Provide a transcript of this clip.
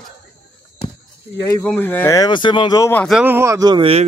E aí vamos nessa. É, você mandou o martelo voador nele.